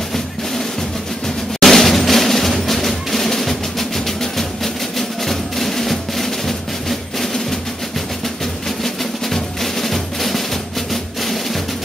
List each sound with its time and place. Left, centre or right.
1.6 s drum: centre
3.1 s percussion: centre
4.9 s music: centre
8.8 s drum: centre